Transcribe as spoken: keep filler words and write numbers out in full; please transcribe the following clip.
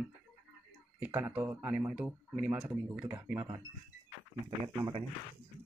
ikan atau anemon itu minimal satu minggu, itu udah minimal banget. Nah, kita lihat penampakannya.